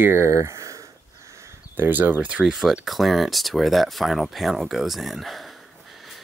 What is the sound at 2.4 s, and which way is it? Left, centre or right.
Speech, centre.